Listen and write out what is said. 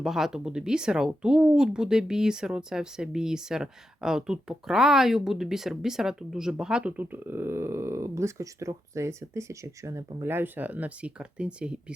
Багато буде бісера, отут буде бісер, оце все бісер, тут по краю буде бісер. Бісера тут дуже багато, тут близько 4, здається, тисяч, якщо я не помиляюся, на всій картинці.